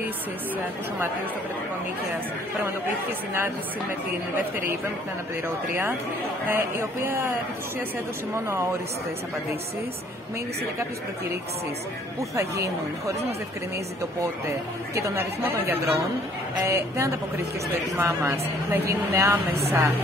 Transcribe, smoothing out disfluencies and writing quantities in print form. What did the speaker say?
Του Σωματείου στο Κρατικό Νίκαιας πραγματοποιήθηκε συνάντηση με την δεύτερη ΥΠΕ, με την αναπληρώτρια, η οποία επί της ουσίας έδωσε μόνο αόριστες απαντήσεις, μίλησε για κάποιες προκηρύξεις που θα γίνουν, χωρίς να μας διευκρινίζει το πότε και τον αριθμό των γιατρών. Δεν ανταποκρίθηκε στο αίτημά μας να γίνουν άμεσα.